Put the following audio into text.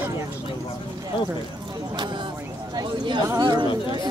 Okay. Oh, yeah.